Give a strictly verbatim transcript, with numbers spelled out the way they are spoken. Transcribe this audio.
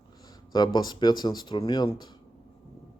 Треба спецінструмент.